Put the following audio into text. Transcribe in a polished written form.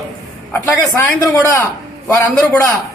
అట్లాగే సాయంత్రం కూడా వారందరూ కూడా.